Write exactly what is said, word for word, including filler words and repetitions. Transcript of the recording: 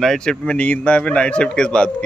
Night shift में नींद ना आए, फिर नाइट शिफ्ट किस बात की।